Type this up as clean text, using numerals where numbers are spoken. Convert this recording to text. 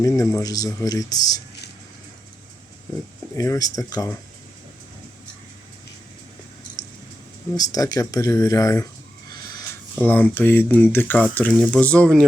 Він не може загорітися. І ось така. Ось так я перевіряю лампи індикаторні, бо зовні.